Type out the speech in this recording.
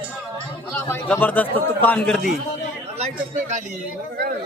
जबरदस्त तुफान गर्दी.